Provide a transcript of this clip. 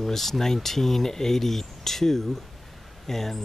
It was 1982, and